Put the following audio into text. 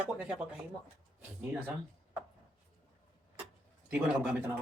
Ako na siya pagkahimo. Ni asa? Tigo na kamgamit na.